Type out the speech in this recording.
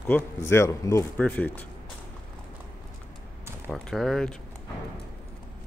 Ficou zero, novo, perfeito. Packard.